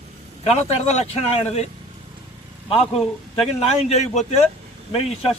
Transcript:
ఘనత ఎడద లక్షణం ఆయనది. మాకు తగిన న్యాయం చేయకపోతే మేము ఈ